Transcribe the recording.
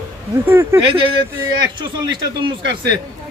এই যে 140টা তরমুজ কাটছে।